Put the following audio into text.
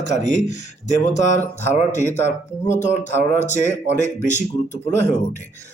কারী দেবতার ধারণাটি তার পূর্বতন ধারণার চেয়ে অনেক বেশি গুরুত্বপূর্ণ হয়ে ওঠে।